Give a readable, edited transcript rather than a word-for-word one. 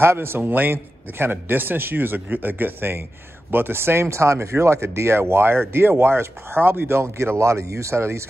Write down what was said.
Having some length to kind of distance you is a good thing. But at the same time, if you're like a DIYer, DIYers probably don't get a lot of use out of these.